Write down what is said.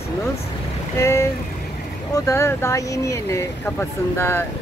O da daha yeni yeni kafasında.